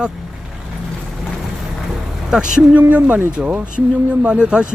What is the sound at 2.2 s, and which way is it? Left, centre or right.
Speech, centre.